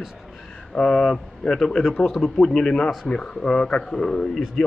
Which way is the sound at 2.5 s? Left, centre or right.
Centre.